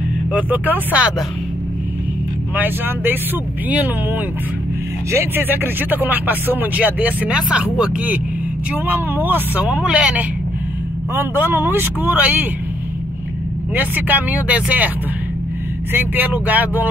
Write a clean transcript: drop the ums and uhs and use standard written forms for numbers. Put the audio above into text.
Eu tô cansada, mas já andei subindo muito. Gente, vocês acreditam que nós passamos um dia desse nessa rua aqui? Tinha uma moça, uma mulher, né? Andando no escuro aí, nesse caminho deserto, sem ter lugar de um